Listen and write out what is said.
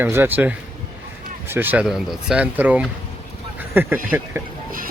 Rzeczy. Przyszedłem do centrum.